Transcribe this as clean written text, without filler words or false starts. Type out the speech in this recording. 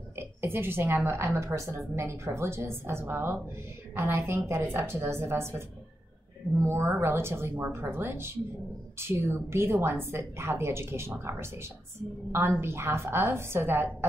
It's interesting. I'm a person of many privileges as well. And I think that it's up to those of us with relatively more privilege to be the ones that have the educational conversations on behalf of, so that